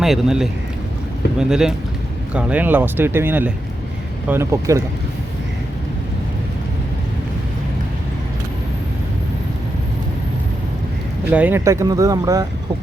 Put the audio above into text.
ആയിരുന്നല്ലേ. അപ്പോൾ എന്തായാലും കളയണല്ലോ, ഫസ്റ്റ് കിട്ടിയ മീനല്ലേ. അപ്പോൾ അവനെ പൊക്കിയെടുക്കാം. ലൈൻ ഇട്ടേക്കുന്നത് നമ്മുടെ.